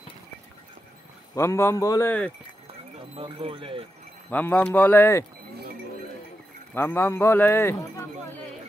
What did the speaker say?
बम बम बोले, बम बम बोले, बम बम बोले, बम बम बोले।